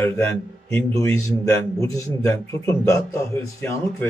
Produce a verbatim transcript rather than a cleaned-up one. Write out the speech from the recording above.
Hinduizm'den, Budizm'den tutun da hatta Hristiyanlık ve